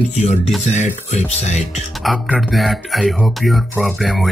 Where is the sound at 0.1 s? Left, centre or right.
Left.